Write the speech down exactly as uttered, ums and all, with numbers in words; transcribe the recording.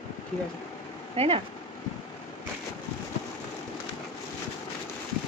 ঠিক আছে। তাই না?